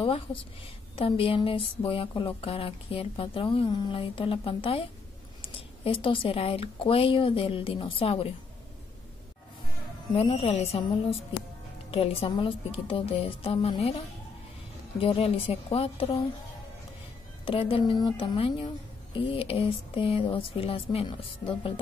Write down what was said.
Bajos. También les voy a colocar aquí el patrón en un ladito de la pantalla. Esto será el cuello del dinosaurio. Bueno, realizamos los piquitos de esta manera. Yo realicé 4, 3 del mismo tamaño y dos filas menos, dos vueltas.